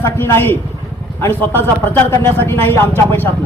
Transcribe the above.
नाही आणि स्वतःचा प्रचार करण्यासाठी नाही आमच्या पैशातनं.